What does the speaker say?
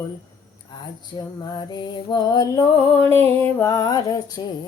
આજ મારે વલોણે વાર છે.